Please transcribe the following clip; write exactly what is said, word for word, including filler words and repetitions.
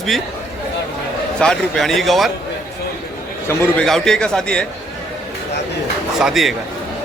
बी साठ रुपये. आणि ही गवार शंभर रुपये. गावठी आहे का साधी आहे? साधी आहे का?